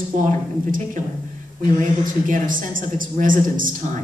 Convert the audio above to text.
Water in particular, we were able to get a sense of its residence time.